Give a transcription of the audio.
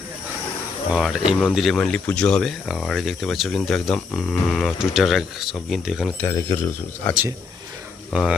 আর এই মন্দিরে মেনলি পুজো হবে। আর এই দেখতে পাচ্ছ কিন্তু একদম টুইটার সব কিন্তু এখানে রেখে আছে।